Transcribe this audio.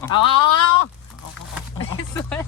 เอาเอาเอา